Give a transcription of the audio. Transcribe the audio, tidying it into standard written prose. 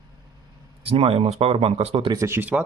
Знімаємо з павербанка 136 Вт.